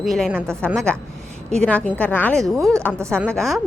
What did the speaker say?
వీలైనంత సన్నగా. ఇది నాకు ఇంకా రాలేదు అంత సన్నగా.